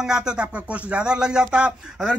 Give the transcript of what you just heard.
मंगाते तो आपका कॉस्ट ज़्यादा लग जाता। अगर।